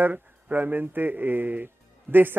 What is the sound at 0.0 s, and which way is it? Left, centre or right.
Speech, right.